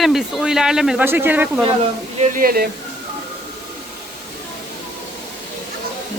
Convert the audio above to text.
Biz o ilerlemedi. Başka kelebek bulalım. İlerleyelim.